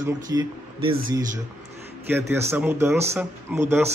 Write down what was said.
no que deseja. Quer ter essa mudança, mudança.